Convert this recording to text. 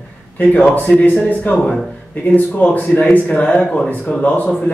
ठीक है, ऑक्सीडेशन इसका हुआ है, लेकिन इसको ऑक्सीडाइज कराया कौन, इसका लॉस ऑफ।